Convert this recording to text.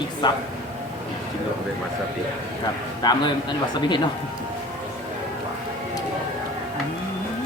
พริกสับ ชิมดูเป็นวาซาบิ ครับ ตามด้วยอันนี้วาซาบิเนาะ